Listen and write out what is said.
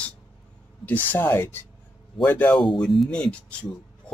Decide whether we will need to.